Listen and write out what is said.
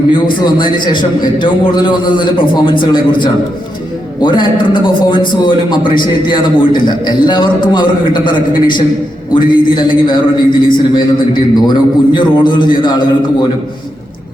Reviews വന്നതിന് ശേഷം ഏറ്റവും കൂടുതൽ വന്നത് ഇതിലെ പെർഫോമൻസുകളെ കുറിച്ചാണ്. ഒരാക്ടറിന്റെ പെർഫോമൻസ് പോലും അപ്രീഷിയേറ്റ് ചെയ്യാതെ പോയിട്ടില്ല. എല്ലാവർക്കും അവർക്ക് കിട്ടേണ്ട റെക്കഗ്നീഷൻ ഒരു രീതിയിൽ അല്ലെങ്കിൽ വേറൊരു രീതിയിൽ ഈ സിനിമയിൽ നിന്ന് കിട്ടിയിട്ടുണ്ട്. ഓരോ കുഞ്ഞു റോളുകൾ ചെയ്ത ആളുകൾക്ക് പോലും.